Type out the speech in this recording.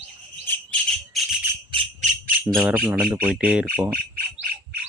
இந்த வரப்பில் நடந்து போயிட்டே இருக்கோம்.